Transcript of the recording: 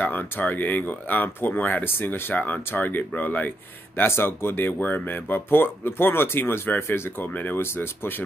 On target. Portmore had a single shot on target, bro. Like, that's how good they were, man. But the Portmore team was very physical, man. It was just pushing.